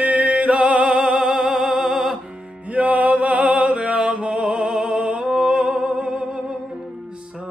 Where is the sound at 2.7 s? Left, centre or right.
Right.